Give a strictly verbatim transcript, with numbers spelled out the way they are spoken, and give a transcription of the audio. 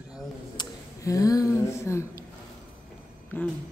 Nossa. Não.